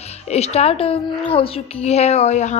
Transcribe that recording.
Start हो चुकी है। और यहाँ।